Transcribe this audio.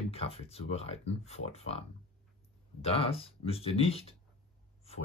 Kaffee zubereiten fortfahren. Das müsst ihr nicht vor